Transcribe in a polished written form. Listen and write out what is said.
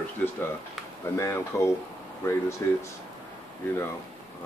It's just a Namco greatest hits, you know.